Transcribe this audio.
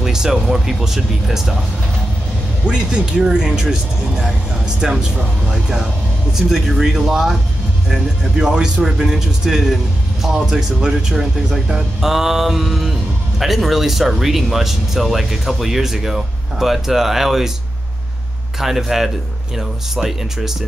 So more people should be pissed off. What do you think your interest in that stems from? Like, it seems like you read a lot, and have you always sort of been interested in politics and literature and things like that? I didn't really start reading much until like a couple of years ago, but I always kind of had, you know, slight interest.